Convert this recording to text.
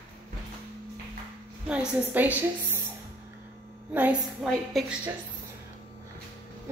Nice and spacious. Nice light fixtures.